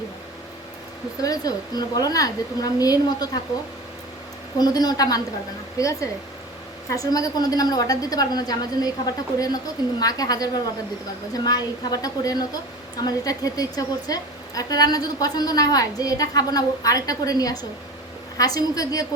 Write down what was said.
বুঝতে পেরেছো? তোমরা বলো না যে তোমরা মেয়ের মতো থাকো, কোনোদিন ওটা মানতে পারবে না, ঠিক আছে? শাশুড়ি মাকে কোনোদিন আমরা অর্ডার দিতে পারবো না যে আমার জন্য এই খাবারটা করে এনো তো, কিন্তু মাকে হাজারবার অর্ডার দিতে পারবো যে মা এই খাবারটা করে এনো তো, আমার এটা খেতে ইচ্ছা করছে। একটা রান্না যদি পছন্দ না হয় যে এটা খাবো না, আরেকটা করে নিয়ে আসো, হাসি মুখে গিয়ে।